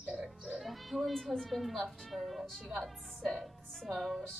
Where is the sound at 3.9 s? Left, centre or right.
Centre.